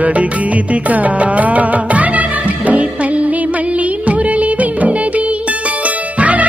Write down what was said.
గీతిక. రేపల్లె మళ్ళీ మురళి విన్నది.